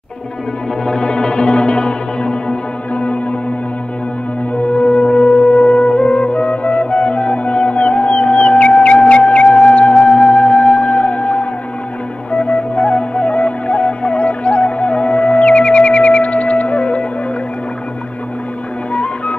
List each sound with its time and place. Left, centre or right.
0.8 s music: left
2.9 s gong: left
4.8 s music: left